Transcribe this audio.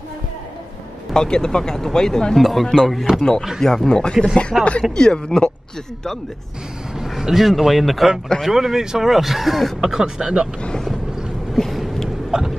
I'll get the fuck out of the way then. No, no, you have not. You have not. Get the fuck out. You have not just done this. This isn't the way in the car. Do you want to meet somewhere else? I can't stand up.